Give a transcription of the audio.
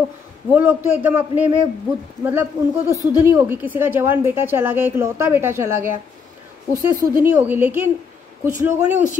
वो लोग तो एकदम अपने में मतलब उनको तो सुध नहीं होगी, किसी का जवान बेटा चला गया, एक लौता बेटा चला गया, उससे सुध नहीं होगी। लेकिन कुछ लोगों ने उस